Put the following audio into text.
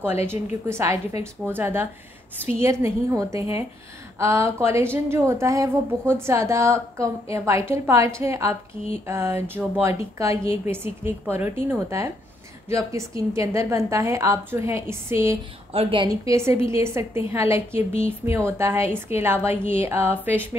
Collagen के कोई side effects बहुत ज़्यादा सीवियर नहीं होते हैं। कोलेजन जो होता है वो बहुत ज़्यादा कम वाइटल पार्ट है आपकी जो बॉडी का। ये बेसिकली एक प्रोटीन होता है जो आपकी स्किन के अंदर बनता है। आप जो है इससे ऑर्गेनिक वे से भी ले सकते हैं, लाइक ये बीफ में होता है, इसके अलावा ये फ़िश में।